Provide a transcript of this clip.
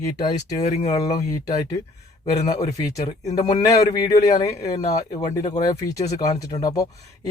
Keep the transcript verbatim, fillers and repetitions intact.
ഹീറ്റായി സ്റ്റിയറിങ്ങുകളെല്ലാം ഹീറ്റായിട്ട് വരുന്ന ഒരു ഫീച്ചർ. ഇതിന്റെ മുന്നേ ഒരു വീഡിയോയിൽ ഞാൻ പിന്നെ വണ്ടീന്റെ കുറേ ഫീച്ചേഴ്സ് കാണിച്ചിട്ടുണ്ട്. അപ്പോൾ.